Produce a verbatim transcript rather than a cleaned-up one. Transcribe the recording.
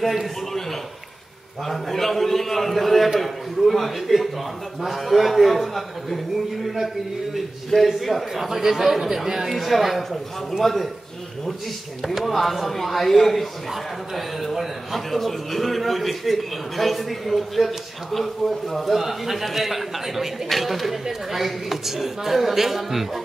です。わかんない。だからやっぱり黒いの着て、まあ、こうやって六本木の中いう時代すら、運転者はやっぱりそこまで予知してね、もの朝も早いし、ハットの黒いなんかして、最終的に持ってやって車道をこうやって渡ってきる。うん。